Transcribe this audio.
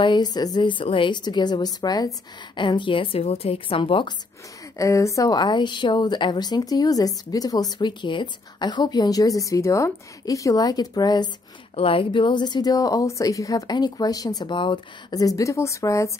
Place this lace together with threads, and yes, we will take some box. So I showed everything to you, this beautiful three kits. I hope you enjoy this video. If you like it, press like below this video. Also, if you have any questions about these beautiful threads,